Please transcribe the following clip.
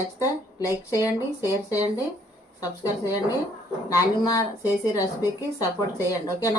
నచ్చితే లైక్ చేయండి, షేర్ చేయండి, సబ్స్క్రైబ్ చేయండి. నానిమ్మ చేసే రెసిపీకి సపోర్ట్ చేయండి. ఓకేనా?